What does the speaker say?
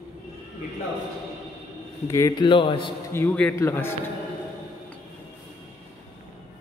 Get lost. Get lost, you get lost.